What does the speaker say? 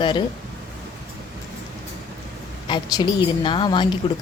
Actually இது நான் வாங்கி கொடுக்க.